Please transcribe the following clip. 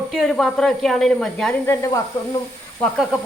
പൊട്ടിയൊരു പാത്രമൊക്കെ ആണെങ്കിലും മതി. ഞാനിന്ന് എന്റെ വക്കൊക്കെ.